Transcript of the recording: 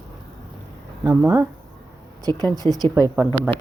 நம்ம சிக்கன் 65 பண்ணுறோம்.